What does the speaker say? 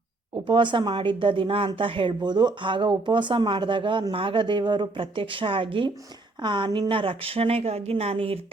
ಉಪವಾಸ ಮಾಡಿದ್ದ ದಿನ ಅಂತ ಹೇಳ್ಬೋದು. ಆಗ ಉಪವಾಸ ಮಾಡಿದಾಗ ನಾಗದೇವರು ಪ್ರತ್ಯಕ್ಷ ಆಗಿ, ನಿನ್ನ ರಕ್ಷಣೆಗಾಗಿ ನಾನು.